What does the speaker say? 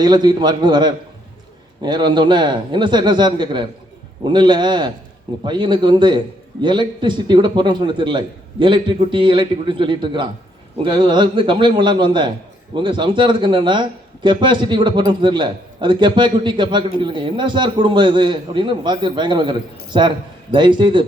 கையில் தூக்கிட்டு மார்க்கெட் வரார். நேரம் வந்தோடனே என்ன சார் என்ன சார்னு கேட்குறாரு. ஒன்றும் இல்லை, உங்கள் பையனுக்கு வந்து எலக்ட்ரிசிட்டி கூட ப்ரொனவுன்ஸ் பண்ண தெரியல, எலக்ட்ரிக்குட்டி எலக்ட்ரிக்குட்டின்னு சொல்லிட்டு இருக்கிறான். உங்கள் அதாவது வந்து கம்ப்ளைண்ட் பண்ணலான்னு வந்தேன். உங்கள் சம்சாரத்துக்கு என்னென்னா கெப்பாசிட்டி கூட ப்ரொனவுன்ஸ் தெரியல, அது கெப்பாக்குட்டி கெப்பாக்குட்டின்னு சொல்லுங்க. என்ன சார் குடும்பம் இது அப்படின்னு பார்த்து பயங்கரமாக இருக்காரு. சார் தயவுசெய்து.